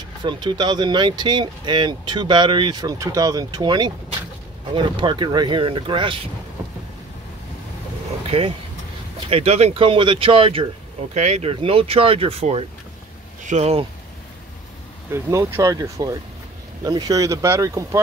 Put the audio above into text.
from 2019 and two batteries from 2020. I'm going to park it right here in the grass. Okay. It doesn't come with a charger. Okay. There's no charger for it. So there's no charger for it. Let me show you the battery compartment.